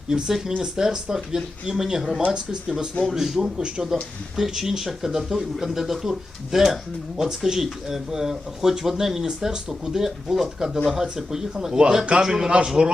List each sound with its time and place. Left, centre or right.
0.1 s speech: centre
2.3 s speech: centre
3.1 s speech: centre